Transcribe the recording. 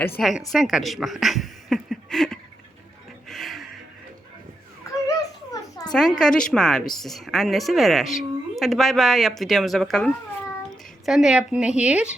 Sen karışma. Karışma sen. Sen karışma abisi. Annesi verer. Hadi bay bay yap videomuza bakalım. Sen de yap Nehir.